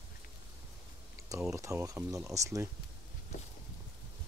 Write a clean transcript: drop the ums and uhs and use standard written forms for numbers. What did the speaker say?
دورة هواء كاملة الأصلي.